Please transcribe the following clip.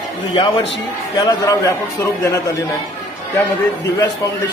यावर्षी त्याला जरा व्यापक स्वरूप देण्यात आलेलं आहे. त्यामध्ये दिव्यास फाउंडेशन.